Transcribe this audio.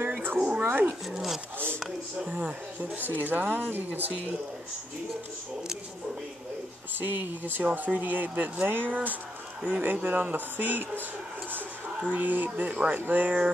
Very cool, right? You can see his eyes. You can see all 3D 8-bit there. 3D 8-bit on the feet. 3D 8-bit right there.